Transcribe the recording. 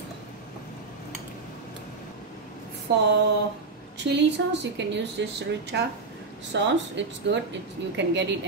For chili sauce, you can use this sriracha sauce. It's good. You can get it.